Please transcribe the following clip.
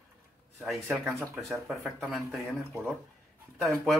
Ahí se alcanza a apreciar perfectamente bien el color. Y también pueden